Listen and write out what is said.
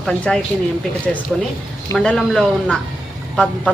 పంచాయతీని ఎంపిక చేసుకుని మండలంలో ఉన్న